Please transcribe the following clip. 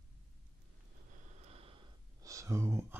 So,